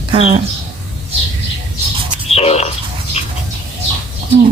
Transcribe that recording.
ค่ะ เออ